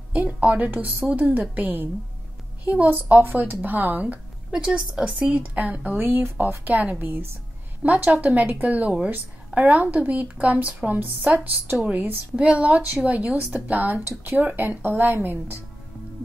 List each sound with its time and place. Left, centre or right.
0.1 s speech: right
4.5 s a woman's voice: centre
5.3 s speech: right
5.9 s speech: right
7.0 s speech: right
7.8 s speech: right
11.8 s speech: right
13.9 s speech: right